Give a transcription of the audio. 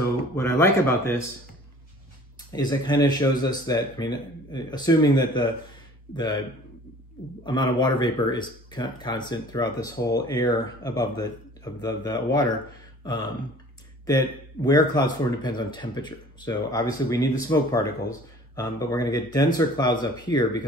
So what I like about this is it kind of shows us that, I mean, assuming that the amount of water vapor is constant throughout this whole air above the water, that where clouds form depends on temperature. So obviously we need the smoke particles, but we're going to get denser clouds up here because